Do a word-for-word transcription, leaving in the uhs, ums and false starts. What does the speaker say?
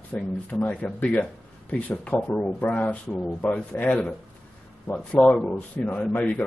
things to make a bigger piece of copper or brass or both out of it. Like flywheels, you know, maybe you've got